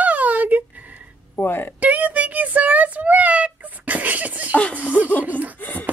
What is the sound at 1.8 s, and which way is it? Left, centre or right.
Child singing, right.